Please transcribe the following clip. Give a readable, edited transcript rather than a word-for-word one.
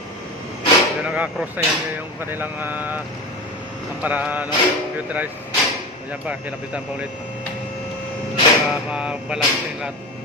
Yung naka-cross na yan yung kanilang para ano, computerized. Ayan pa, kinabitan pa ulit. Para mabalance yung lahat.